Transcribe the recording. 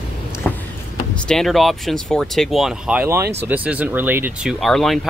Standard options for Tiguan Highline. So this isn't related to R-Line.